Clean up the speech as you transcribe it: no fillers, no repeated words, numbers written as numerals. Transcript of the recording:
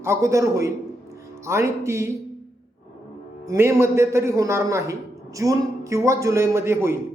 अगोदर होईल आणि ती मेमध्ये तरी होणार नाही, जून किंवा जुलैमध्ये होईल.